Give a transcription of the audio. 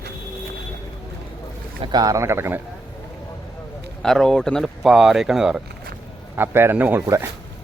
ആ കാറാണ് കിടക്കണത്. ആ റോട്ടിൽ നിന്നിട്ട് പാറേക്കാണ് കാറ്, ആ പേരന്റെ മുകളിൽ കൂടെ.